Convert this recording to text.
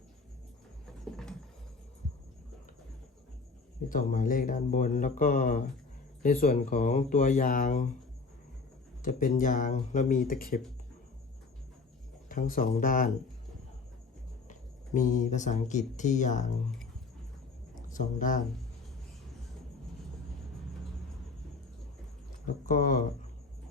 มีตอกหมายเลขด้านบน แล้วก็ ในส่วนของตัวยาง จะเป็นยางแล้วมีตะเข็บ ทั้งสองด้าน มีภาษาอังกฤษที่ยาง สองด้าน แล้วก็